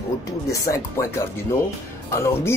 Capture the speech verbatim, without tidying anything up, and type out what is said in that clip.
Autour des cinq points cardinaux, en orbite.